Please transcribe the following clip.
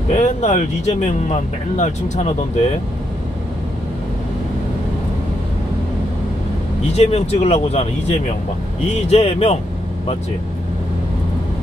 맨날 이재명만 맨날 칭찬하던데. 이재명 찍으려고 하잖아. 이재명 막 이재명 맞지?